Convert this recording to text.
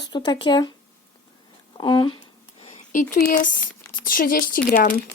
Prostu takie o. I tu jest 30 gram.